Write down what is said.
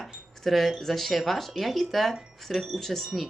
które zasiewasz, jak i te, w których uczestniczysz.